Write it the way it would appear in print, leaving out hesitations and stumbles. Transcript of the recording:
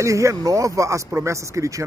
Ele renova as promessas que ele tinha.